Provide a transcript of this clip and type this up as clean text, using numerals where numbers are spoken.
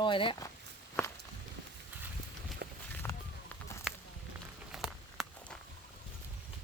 อยแล้ว